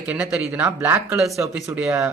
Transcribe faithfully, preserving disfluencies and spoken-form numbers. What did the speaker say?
என்ன தெரியுதுன்னா, black colour சர்ஃபேஸுடைய.